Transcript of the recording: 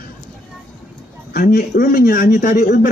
Ani u mě, ani tady u.